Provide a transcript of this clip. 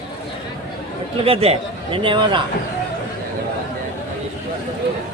ಗದ್ದೆ ನಿನ್ನೆ ಹೋದ.